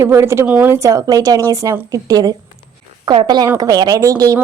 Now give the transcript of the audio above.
രൂപ കൊടുത്തിട്ട് 3 ചോക്ലേറ്റ് ആണ് ഗൈസ് നമുക്ക് കിട്ടിയത്. കുഴപ്പമില്ല, നമുക്ക് വേറെ ഏതെങ്കിലും ഗെയിം.